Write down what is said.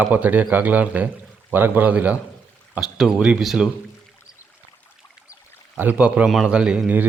ತಾಪ ತಡೆಯೋಕ್ಕಾಗಲಾರ್ದೆ ಹೊರಗೆ ಬರೋದಿಲ್ಲ, ಅಷ್ಟು ಉರಿ ಬಿಸಿಲು. ಅಲ್ಪ ಪ್ರಮಾಣದಲ್ಲಿ ನೀರು.